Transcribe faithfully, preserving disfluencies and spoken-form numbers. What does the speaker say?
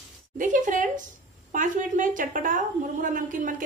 देखिए फ्रेंड्स, पाँच मिनट में चटपटा मुरमुरा नमकीन बनके।